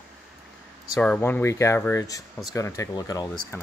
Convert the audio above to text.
So our 1 week average, let's go ahead and take a look at all this kind of.